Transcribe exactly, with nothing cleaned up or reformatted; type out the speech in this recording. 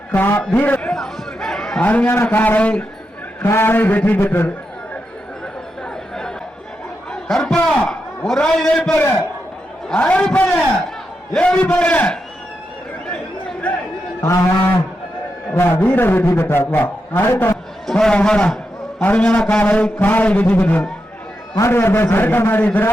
கா- வீர அருமையான காலை, காலை வெற்றி பெற்றது. கற்பா ஒரு ஆள் ஏறி பாரு, ஏறி பாரு, ஏறி பாரு. ஆஹா, வா, வீரர் வெற்றி பெற்றார். வா, அடுத்த வாடா, வாடா. அருமையான காலை, காலை வெற்றி பெற்றது. மாடுவார் பேச. அடுத்த மாதிரி.